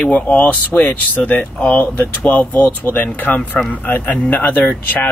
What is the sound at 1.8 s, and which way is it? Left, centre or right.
Speech, left.